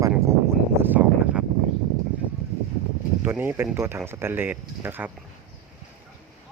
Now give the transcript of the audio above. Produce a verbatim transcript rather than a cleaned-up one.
ปั่นโกบุนมือสองนะครับ ตัวนี้เป็นตัวถังสแตนเลสนะครับ